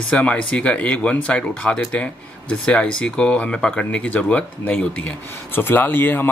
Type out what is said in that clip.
इससे हम आईसी का एक वन साइड उठा देते हैं, जिससे आईसी को हमें पकड़ने की ज़रूरत नहीं होती है। सो फिलहाल ये हम।